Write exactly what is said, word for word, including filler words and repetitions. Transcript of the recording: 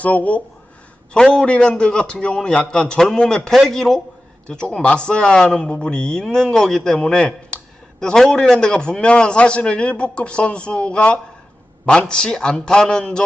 맞서고, 서울 이랜드 같은 경우는 약간 젊음의 패기로 조금 맞서야 하는 부분이 있는 거기 때문에, 근데 서울 이랜드가 분명한 사실은 일 부급 선수가 많지 않다는 점.